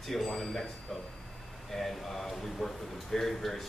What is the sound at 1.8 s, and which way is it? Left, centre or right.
A man's voice, centre.